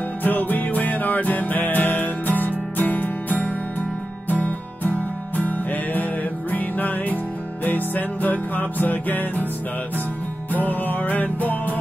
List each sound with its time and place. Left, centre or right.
0.2 s music: left
10.5 s music: left